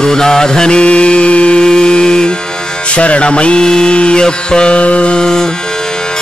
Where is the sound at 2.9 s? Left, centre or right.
Left.